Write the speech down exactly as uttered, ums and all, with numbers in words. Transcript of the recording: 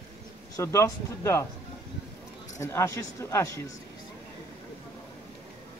So dust to dust and ashes to ashes.